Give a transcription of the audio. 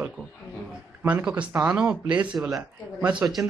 వరకు. మనకు ఒక స్థానం, ప్లేస్ ఇవ్వలే. మరి స్వచ్ఛంద.